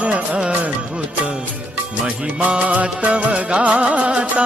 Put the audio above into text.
अद्भुत महिमा तव गाता.